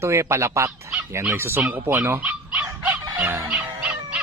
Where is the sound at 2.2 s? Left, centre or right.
Right.